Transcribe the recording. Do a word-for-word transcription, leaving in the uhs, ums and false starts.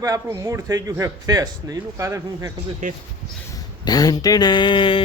આપણું મૂડ થઈ ગયું છે ફ્રેશ ને એનું કારણ શું છે ખબર છે? ઢેન.